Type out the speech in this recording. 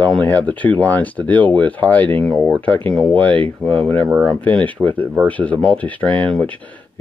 I only have the two lines to deal with hiding or tucking away whenever I'm finished with it, versus a multistrand, which